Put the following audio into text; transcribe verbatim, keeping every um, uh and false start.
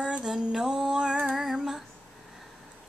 The norm.